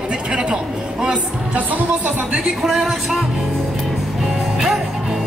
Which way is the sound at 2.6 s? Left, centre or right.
Centre.